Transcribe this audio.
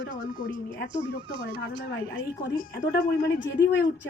On করিনি, এত বিরক্ত করে ধারণার বাইরে। আর এই কদিন এতটা পরিমাণে জেদি হয়ে উঠছে।